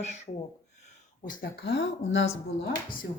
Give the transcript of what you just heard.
Ось така у нас була сьогодні.